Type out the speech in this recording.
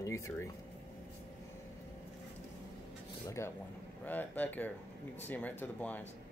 You three. I got one right back there. You can see him right through the blinds.